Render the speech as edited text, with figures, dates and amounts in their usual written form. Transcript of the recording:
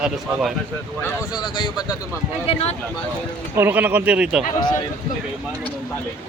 Sa kawayan. Ang uso lang kayo banda dumamo. Ay, ganon. Ano ka na konti rito? Hindi kayo mano ng tali.